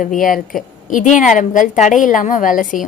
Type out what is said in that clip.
உதவியாக இருக்குது. இதய நரம்புகள் தடையில்லாமல் வேலை செய்யும்.